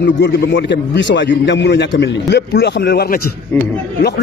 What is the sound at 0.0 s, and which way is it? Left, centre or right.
A man's voice, left.